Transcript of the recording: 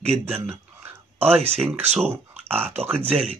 جدا. I think so، أعتقد ذلك.